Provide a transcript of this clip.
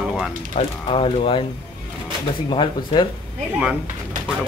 Haluan. Haluan. Basig mahal po, sir? Di man. Affordable.